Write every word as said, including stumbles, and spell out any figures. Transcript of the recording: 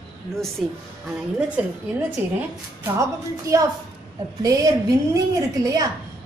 losing. ஆனால் என்ன செய் என்ன செய்கிறேன்? Probability of player winning இருக்கு இல்லையா?